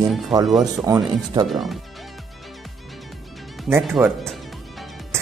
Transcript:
Followers on Instagram. Net worth.